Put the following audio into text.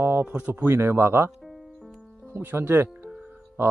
벌써 보이네요, 마가. 현재.